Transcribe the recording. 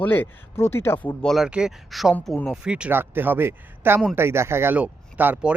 হলে প্রতিটা ফুটবলারকে সম্পূর্ণ ফিট রাখতে হবে, তেমনটাই দেখা গেল। তারপরে।